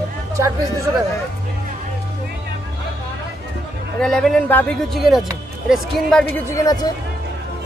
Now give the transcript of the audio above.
4 piece 200 টাকা। এটা Lebanon barbecue chicken আছে, এটা skin barbecue chicken আছে।